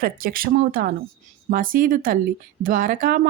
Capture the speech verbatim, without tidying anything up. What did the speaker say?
ప్రత్యక్షమవుతాను. మసీదు తల్లి ద్వారకా.